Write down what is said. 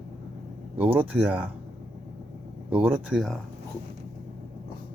요구르트야. 요구르트야.